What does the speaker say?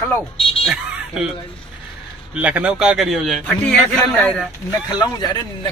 लखनऊ का करियो जाए? फटी है फिल्म जाए रहा। नखलऊ जा रहे।